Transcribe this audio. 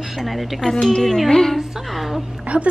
And neither did I didn't either. So I hope this